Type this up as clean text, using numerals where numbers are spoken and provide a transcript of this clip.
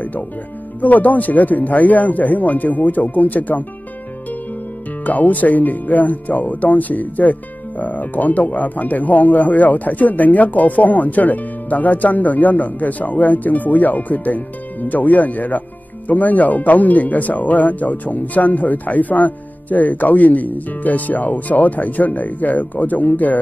度嘅。不過當時嘅團體咧就希望政府做公積金。94年咧就當時即係港督啊彭定康咧，佢又提出另一個方案出嚟，大家爭論一輪嘅時候咧，政府又決定唔做呢樣嘢啦。咁樣由95年嘅時候咧，就重新去睇翻即係92年嘅時候所提出嚟嘅嗰種嘅。